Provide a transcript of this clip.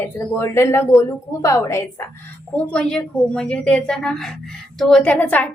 गोल्डनला गोलू खूप आवडायचा, खूप म्हणजे खूप. म्हणजे त्याचा ना तो त्याला.